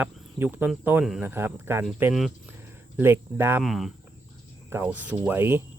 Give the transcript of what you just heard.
ยุคต้นๆนะครับ กันเป็น เหล็กดำ เก่าสวย